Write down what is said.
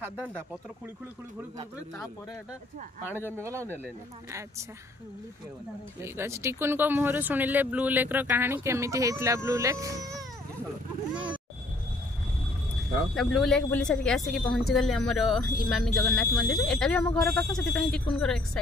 ଖାଦାନଟା ପଥର ଖୋଳି ଖୋଳି ଖୋଳି ଖୋଳି ଖୋଳି ଖୋଳି ତାପରେ ଏଟା ପାଣି ଜମିଗଲା, ଆଉ ନେଲେନି। ଆଚ୍ଛା, ଠିକ ଅଛି। ଟିକୁନଙ୍କ ମୁହଁରୁ ଶୁଣିଲେ ବ୍ଲୁ ଲେକ୍ର କାହାଣୀ, କେମିତି ହେଇଥିଲା blue lake. Blue lake ବୁଲି ସାରିକି ଆସିକି ପହଞ୍ଚିଗଲେ ଆମର ଇମାମି ଜଗନ୍ନାଥ ମନ୍ଦିର। ଏଟା ବି ଆମ ଘର ପାଖ, ସେଥିପାଇଁ ଟିକୁନଙ୍କର।